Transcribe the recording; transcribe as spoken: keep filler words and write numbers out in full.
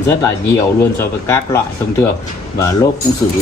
Rất là nhiều luôn so với các loại thông thường. Và lốp cũng sử dụng.